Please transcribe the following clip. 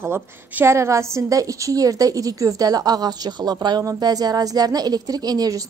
Şəhər ərazisində iki yerdə iri gövdəli ağac yıxılıb. Rayonun bəzi ərazilərinə elektrik enerjisinin